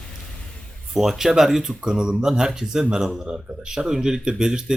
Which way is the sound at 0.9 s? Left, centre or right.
Centre.